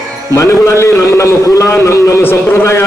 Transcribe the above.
ಮನೆಗಳಲ್ಲಿ ನಮ್ಮ ನಮ್ಮ ಕುಲ, ನಮ್ಮ ನಮ್ಮ ಸಂಪ್ರದಾಯ.